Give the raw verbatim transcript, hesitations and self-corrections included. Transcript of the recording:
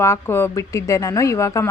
Walk ಬಿಟ್ಟಿದ್ದೆ ನಾನು. ಇವಾಗ.